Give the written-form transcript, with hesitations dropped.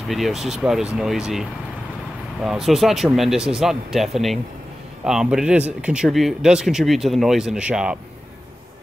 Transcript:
Video is just about as noisy. So it's not tremendous, it's not deafening, but it does contribute to the noise in the shop.